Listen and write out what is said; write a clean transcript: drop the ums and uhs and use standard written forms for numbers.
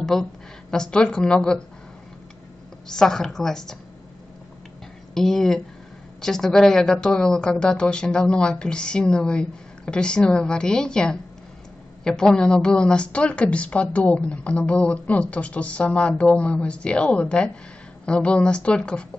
Было настолько много сахар класть. И, честно говоря, я готовила когда-то очень давно апельсиновое варенье. Я помню, оно было настолько бесподобным. Оно было вот, ну, то, что сама дома его сделала, да, оно было настолько вкусным.